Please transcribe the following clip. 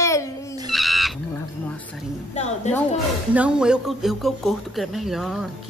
Vamos lá, Sarinha. Não, não, eu que eu corto, que é melhor.